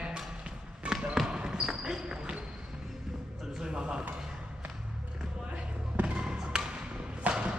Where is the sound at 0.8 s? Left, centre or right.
Right.